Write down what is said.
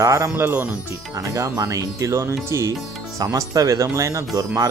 గుడారములలో నుంచి అనగా మన ఇంటిలో నుంచి సమస్త విధములైన.